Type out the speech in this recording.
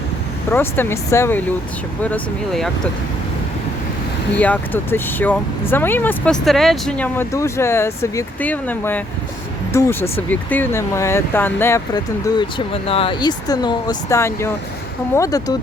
Просто місцевий люд, щоб ви розуміли, як тут і що. За моїми спостереженнями, дуже суб'єктивними та не претендуючими на істину останню, мода тут.